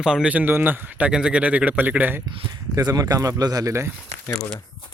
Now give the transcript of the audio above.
Foundation दोन टाक्यांचं केलं आहे, तिकडे पलीकडे आहे, त्याचं पण काम आपलं झालेलं आहे. हे बघा.